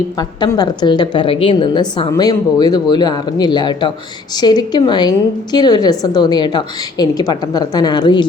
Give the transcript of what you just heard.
പട്ടം പറത്തലിന്റെ പിറകെ നിന്ന് സമയം പോയത് പോലും അറിഞ്ഞില്ല കേട്ടോ. ശരിക്കും ഭയങ്കര ഒരു രസം തോന്നി കേട്ടോ. എനിക്ക് പട്ടം പറത്താൻ അറിയില്ല.